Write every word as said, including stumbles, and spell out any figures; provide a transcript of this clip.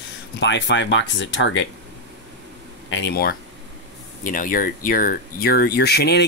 Buy five boxes at Target anymore. You know, your your your your shenanigans.